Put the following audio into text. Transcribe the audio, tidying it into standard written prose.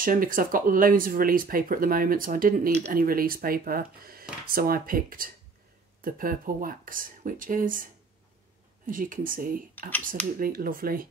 Because I've got loads of release paper at the moment, so I didn't need any release paper. So I picked the purple wax, which is, as you can see, absolutely lovely.